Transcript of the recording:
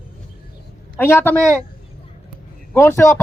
અહીંયા તમે ગૌણ સેવા.